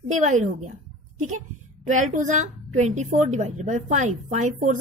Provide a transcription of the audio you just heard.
Divide हो गया, ठीक है। 12 2 24 divided by 5, 5 4।